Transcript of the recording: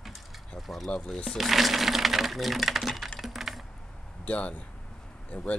Have my lovely assistant help me. Done and ready.